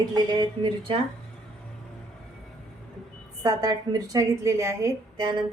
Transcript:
घेतलेल्या आहेत मिरच्या, 7-8 मिरच्या घेतलेल्या आहेत. त्यानंतर.